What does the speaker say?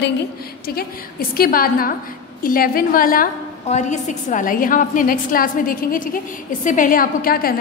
करेंगे, ठीक है। इसके बाद ना 11 वाला और ये 6 वाला, ये हम अपने नेक्स्ट क्लास में देखेंगे, ठीक है। इससे पहले आपको क्या करना